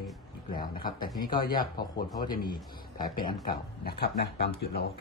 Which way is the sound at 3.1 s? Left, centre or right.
Left.